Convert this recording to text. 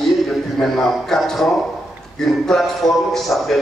Depuis maintenant 4 ans une plateforme qui s'appelle